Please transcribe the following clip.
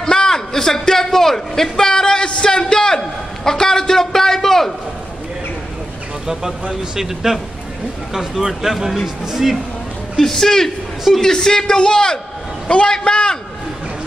Man is a devil. His father is Satan, according to the Bible. But why you say the devil? Because the word devil means deceive. Deceive. Who deceived the world? The white man.